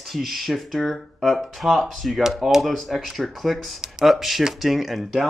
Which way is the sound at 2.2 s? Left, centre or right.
Centre.